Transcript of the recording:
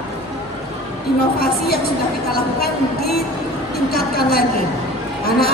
Inovasi yang sudah kita lakukan ditingkatkan lagi. Anak.